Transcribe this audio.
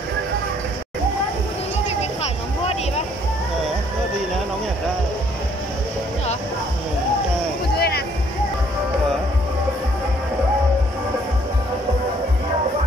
ซื้อรูบิกไปขายน้องพ่อดีปะ เออก็ดีนะน้องอยากได้ เหรอ อืมใช่ คุณด้วยนะ เหรอ